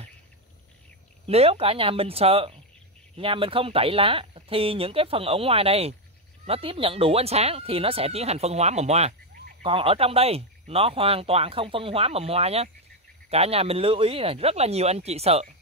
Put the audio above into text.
Nếu cả nhà mình sợ nhà mình không trảy lá thì những cái phần ở ngoài này nó tiếp nhận đủ ánh sáng thì nó sẽ tiến hành phân hóa mầm hoa. Còn ở trong đây nó hoàn toàn không phân hóa mầm hoa nhé. Cả nhà mình lưu ý là rất là nhiều anh chị sợ.